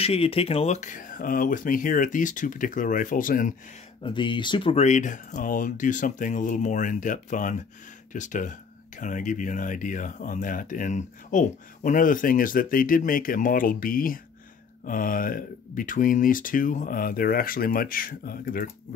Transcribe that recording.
Appreciate you taking a look with me here at these two particular rifles, and the Supergrade I'll do something a little more in depth on, just to kind of give you an idea on that. And oh, one other thing is that they did make a Model B between these two. They're actually much, they're